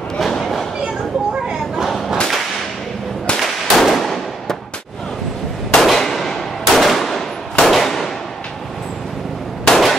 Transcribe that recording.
It hit me in the forehead.